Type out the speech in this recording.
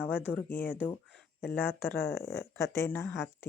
ನವದುರ್ಗೆಯದು ಎಲ್ಲ ಥರ ಕಥೆನ ಹಾಕ್ತೀನಿ.